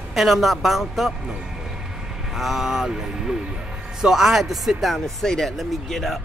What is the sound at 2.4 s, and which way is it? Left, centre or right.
Speech, centre.